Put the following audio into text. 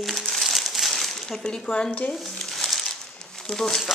Heavily branded. We've also got